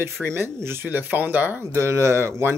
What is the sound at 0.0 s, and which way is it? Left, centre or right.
Speech, right.